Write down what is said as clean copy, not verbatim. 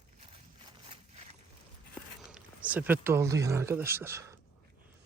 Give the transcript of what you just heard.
Sepet doldu yine arkadaşlar.